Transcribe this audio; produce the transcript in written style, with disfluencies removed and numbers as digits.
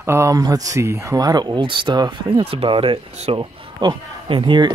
Let's see, a lot of old stuff. I think that's about it. So, oh, and here